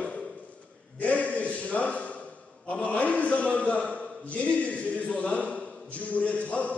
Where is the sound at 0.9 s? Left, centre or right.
Left.